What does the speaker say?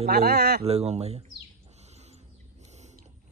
បាទ លើមកមិន។